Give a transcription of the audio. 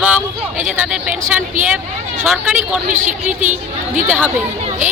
এবং এই যে তাদের পেনশন, পিএফ, সরকারি কর্মীর স্বীকৃতি দিতে হবে। এই।